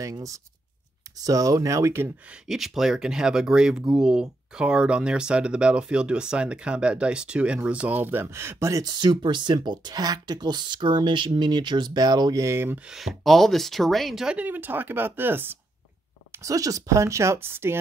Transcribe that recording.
Things. So now each player can have a Gravghoul card on their side of the battlefield to assign the combat dice to and resolve them. But it's super simple. Tactical skirmish miniatures battle game. All this terrain, too. I didn't even talk about this. So it's just punch out